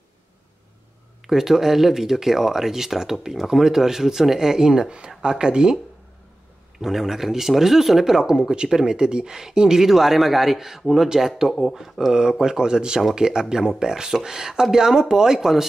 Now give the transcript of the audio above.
Questo è il video che ho registrato prima. Come ho detto, la risoluzione è in HD, non è una grandissima risoluzione, però comunque ci permette di individuare magari un oggetto o qualcosa, diciamo, che abbiamo perso. Abbiamo poi, quando